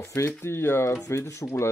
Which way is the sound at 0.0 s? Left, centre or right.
Left.